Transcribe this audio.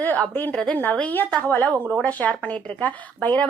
அப்படின்றது நிறைய தகவலை உங்களோட ஷேர் பண்ணிட்டு இருக்கேன். பைரவ.